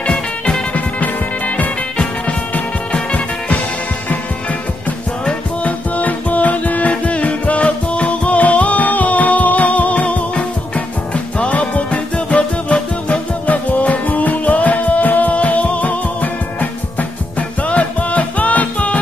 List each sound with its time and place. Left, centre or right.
0.0 s music: centre
0.7 s music: left
2.9 s music: left
5.6 s music: left